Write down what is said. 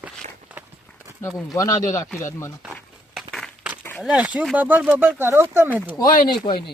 નકર ઊંઘવા ના દો આખી રાત મને. એટલે શું બબર બબર કરો છો તમે તો? કોઈ નહીં, કોઈ નહીં.